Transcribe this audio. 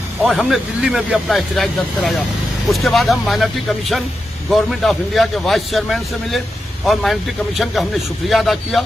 और हमने दिल्ली में भी अपना एहतजाज दर्ज कराया। उसके बाद हम Minority Commission Government of India के वाइस चेयरमैन से मिले और माइनॉरिटी कमीशन का हमने शुक्रिया अदा किया।